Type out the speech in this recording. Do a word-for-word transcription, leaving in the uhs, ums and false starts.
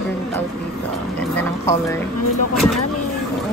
Burnt out dito. Ang ganda ng color. Niloko na namin.